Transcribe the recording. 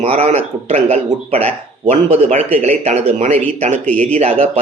மாறான குற்றங்கள் உட்பட 9 வழக்குகளை தனது மனைவி தனக்கு எதிராக.